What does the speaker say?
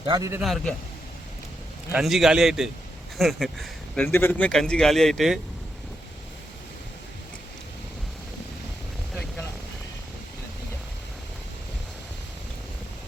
யார்கிட்ட தான் இருக்கு. கஞ்சி காலி ஆயிட்டு. ரெண்டு பேருக்குமே கஞ்சி காலி ஆயிட்டு. வைக்கணும்.